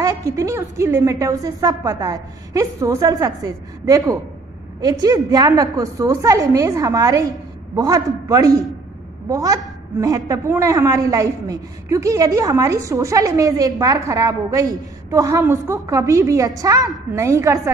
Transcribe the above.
है, कितनी उसकी लिमिट है, उसे सब पता है। His social success, देखो एक चीज़ ध्यान रखो, सोशल इमेज हमारी बहुत बड़ी, बहुत महत्वपूर्ण है हमारी लाइफ में, क्योंकि यदि हमारी सोशल इमेज एक बार ख़राब हो गई तो हम उसको कभी भी अच्छा नहीं कर सकते।